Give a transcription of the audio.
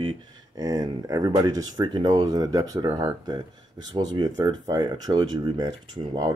And everybody just freaking knows in the depths of their heart that there's supposed to be a third fight, a trilogy rematch between Wilder.